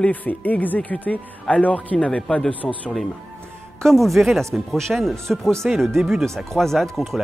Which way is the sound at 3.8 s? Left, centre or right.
Centre.